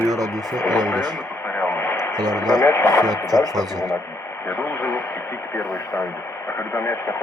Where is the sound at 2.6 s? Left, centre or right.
Left.